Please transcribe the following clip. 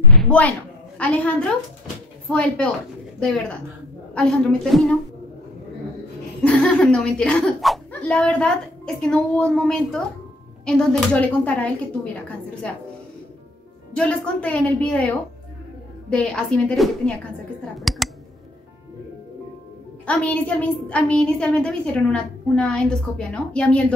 Bueno, Alejandro fue el peor, de verdad. Alejandro me terminó. No, mentira. La verdad es que no hubo un momento en donde yo le contara a él que tuviera cáncer. O sea, yo les conté en el video de así me enteré que tenía cáncer, que estará por acá. A mí inicialmente me hicieron una endoscopia, ¿no? Y a mí el